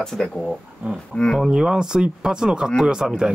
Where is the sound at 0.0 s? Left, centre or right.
Centre.